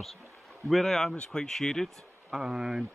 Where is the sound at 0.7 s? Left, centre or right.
Centre.